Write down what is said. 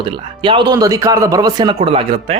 ಯಾವುದೋ ಒಂದು ಅಧಿಕಾರದ ಭರವಸೆಯನ್ನು ಕೊಡಲಾಗಿರುತ್ತೆ.